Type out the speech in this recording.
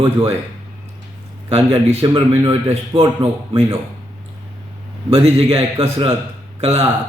જ હોય, કારણ કે આ ડિસેમ્બર મહિનો એટલે સ્પોર્ટનો મહિનો. બધી જગ્યાએ કસરત, કલા.